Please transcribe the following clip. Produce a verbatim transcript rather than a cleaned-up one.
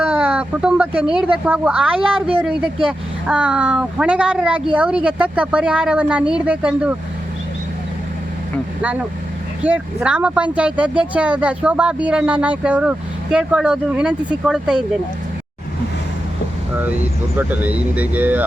ಕುಟುಂಬಕ್ಕೆ ನೀಡಬೇಕು ಹಾಗೂ I R ಬಿಯವರು ಇದಕ್ಕೆ ಆ, ಹೊಣೆಗಾರರಾಗಿ ಅವರಿಗೆ ತಕ್ಕ ಪರಿಹಾರವನ್ನು ನೀಡಬೇಕೆಂದು ನಾನು ಕೇಳ್ ಗ್ರಾಮ ಪಂಚಾಯತ್ ಅಧ್ಯಕ್ಷರಾದ ಶೋಭಾ ಬೀರಣ್ಣ ನಾಯ್ಕರವರು ಕೇಳ್ಕೊಳ್ಳೋದು ವಿನಂತಿಸಿಕೊಳ್ಳುತ್ತಾ ಇದ್ದೇನೆ. ಆ, ಈ ದುರ್ಘಟನೆ ಹಿಂದೆಗೆ.